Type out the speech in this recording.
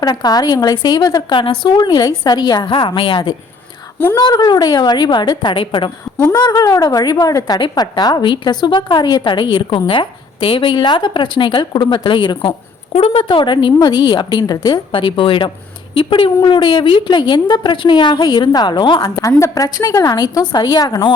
காரியங்களை செய்வதற்கான சூழ்நிலை சரியாக அமையாது. முன்னோர்களுடைய வழிபாடு தடைப்படும். முன்னோர்களோட வழிபாடு தடைப்பட்டா வீட்டில் சுபகாரிய தடை இருக்குங்க. தேவையில்லாத பிரச்சனைகள் குடும்பத்தில் இருக்கும். குடும்பத்தோட நிம்மதி அப்படின்றது பறிபோயிடும். இப்படி உங்களுடைய வீட்டில் எந்த பிரச்சனையாக இருந்தாலும் அந்த பிரச்சனைகள் அனைத்தும் சரியாகணும்.